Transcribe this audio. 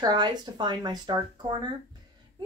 Tries to find my start corner.